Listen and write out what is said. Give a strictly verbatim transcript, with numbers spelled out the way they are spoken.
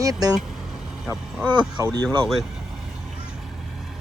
นิดนึง ครับเออเขาดีของเราเว้ย